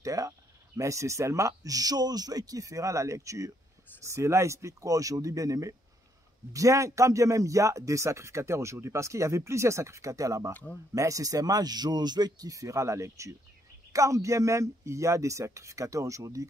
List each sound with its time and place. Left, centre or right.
0.0 s speech: right
10.5 s speech: left
11.0 s speech: right